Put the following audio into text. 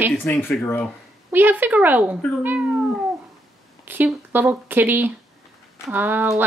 It's named Figaro. We have Figaro. Figaro. Cute little kitty.